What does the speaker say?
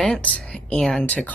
And to